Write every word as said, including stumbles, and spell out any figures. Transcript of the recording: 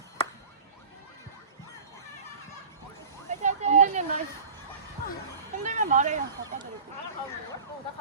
은지님 나이스. 힘들면 말해요. 바꿔드릴게요.